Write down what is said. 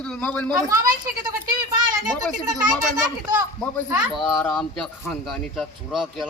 Mobile mobile. Mobile शिकतो का TV पाहायला नेतो तिकडे मोबाईल शिकतो, काय काय मोबाईल दाखवतो? मोबाईल. हा? फार आमच्या खानदानीचा चुरा केला.